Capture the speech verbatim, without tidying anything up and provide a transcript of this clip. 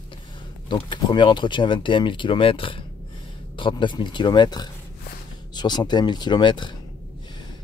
Donc premier entretien vingt et un mille kilomètres, trente-neuf mille kilomètres, soixante et un mille kilomètres.